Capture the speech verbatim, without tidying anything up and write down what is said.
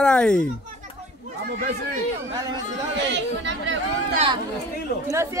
Ahí. Vamos, Bessie. Dale, Bessie, dale. Una pregunta. No.